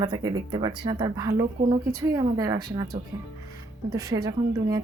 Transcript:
তাকে দেখতে পাচ্ছি না, তার ভালো কোনো কিছুই আমাদের আসে না চোখে। কিন্তু সে যখন দুনিয়া